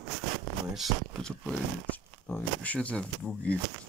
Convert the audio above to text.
No i co by to powiedzieć? No, siedzę w długich.